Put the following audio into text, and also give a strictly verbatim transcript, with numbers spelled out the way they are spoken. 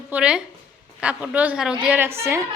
উপরে কাপড় ঝাড়ু দিয়ে রাখছে।